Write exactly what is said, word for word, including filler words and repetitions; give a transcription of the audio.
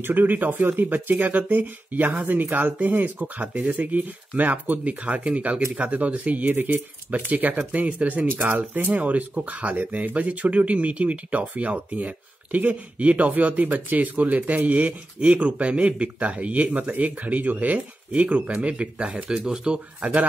छोटी छोटी टॉफी होती है, बच्चे क्या करते हैं यहाँ से निकालते हैं, इसको खाते हैं। जैसे कि मैं आपको दिखा के निकाल के दिखा देता हूँ। जैसे ये देखिए बच्चे क्या करते हैं, इस तरह से निकालते हैं और इसको खा लेते हैं। बस ये छोटी छोटी मीठी मीठी टॉफियां होती हैं, ठीक है। ये टॉफी होती है, बच्चे इसको लेते हैं। ये एक रुपए में बिकता है, ये मतलब एक घड़ी जो है एक रुपए में बिकता है। तो दोस्तों अगर